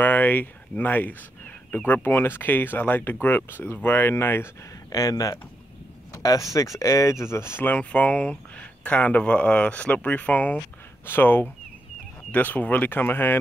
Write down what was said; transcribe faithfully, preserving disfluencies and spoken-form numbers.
Very nice. The grip on this case, I like the grips, it's very nice. And the S six Edge is a slim phone, kind of a, a slippery phone. So this will really come in handy.